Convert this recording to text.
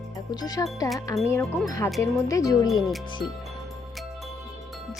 কচু শাকটা আমি এরকম হাতের মধ্যে জড়িয়ে নিচ্ছি।